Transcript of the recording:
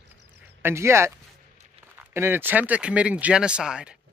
And yet, in an attempt at committing genocide,